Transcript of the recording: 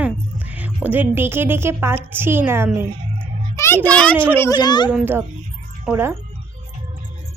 ওদের ডেকে ডেকে পাচ্ছি না আমি। কী ধরনের লোকজন বলুন তো ওরা।